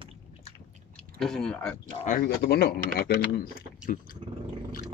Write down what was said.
Kasi ay, ito mo no, akin.